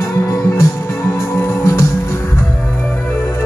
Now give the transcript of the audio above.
(no speech)